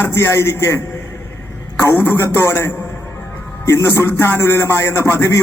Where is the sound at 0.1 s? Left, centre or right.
Left.